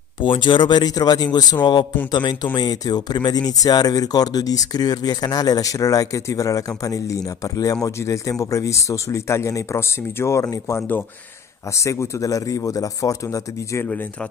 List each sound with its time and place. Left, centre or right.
0.4 s speech: left